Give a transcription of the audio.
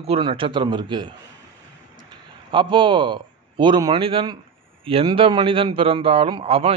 ஒரு நட்சத்திரம் இருக்குது. அப்போது ஒரு மனிதன், எந்த மனிதன் பிறந்தாலும் அவன்